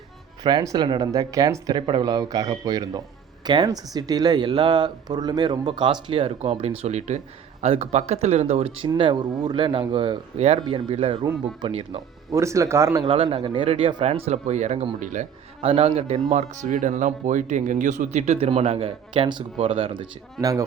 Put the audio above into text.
ஃப்ரான்ஸில் நடந்த கேன்ஸ் திரைப்பட விழாவுக்காக போயிருந்தோம். கேன்ஸ் சிட்டியில் எல்லா பொருளுமே ரொம்ப காஸ்ட்லியாக இருக்கும் அப்படின்னு சொல்லிட்டு அதுக்கு பக்கத்தில் இருந்த ஒரு சின்ன ஒரு ஊரில் நாங்கள் ஏர்பிஎன்பியில் ரூம் புக் பண்ணியிருந்தோம். ஒரு சில காரணங்களால் நாங்கள் நேரடியாக ஃப்ரான்ஸில் போய் இறங்க முடியல. அதனால் நாங்கள் டென்மார்க், ஸ்வீடன்லாம் போயிட்டு எங்கெங்கேயோ சுற்றிட்டு திரும்ப நாங்கள் கேன்ஸுக்கு போகிறதா இருந்துச்சு. நாங்கள்.